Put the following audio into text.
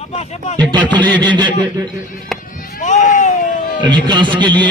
एक बार पुनः ये गेंद विकास के लिए।